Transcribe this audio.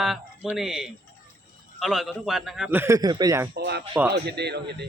มื้อนี้อร่อยกว่าทุกวันนะครับ เป็นอย่าง เพราะว่าเราเฮ็ดดีเราเฮ็ดดี